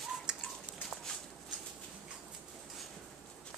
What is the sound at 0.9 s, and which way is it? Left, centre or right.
Walk, centre.